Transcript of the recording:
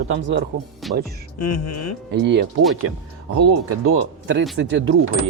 Там зверху, бачиш? Угу. Є. Потім головки до 32-ї.